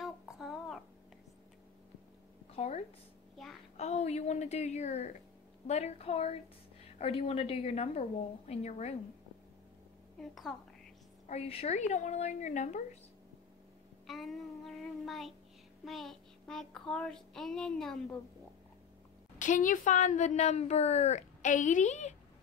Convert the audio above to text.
No cards. Cards? Yeah. Oh, you want to do your letter cards? Or do you want to do your number wall in your room? And cards. Are you sure you don't want to learn your numbers? And learn my cards and the number wall. Can you find the number 80?